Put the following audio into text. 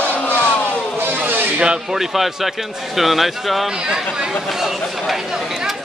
You got 45 seconds, doing a nice job.